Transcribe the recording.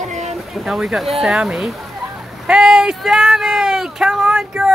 Now we got Sammy. Hey, Sammy! Come on, girl!